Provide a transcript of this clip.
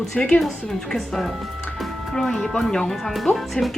즐기셨으면 좋겠어요. 그럼 이번 영상도 재밌게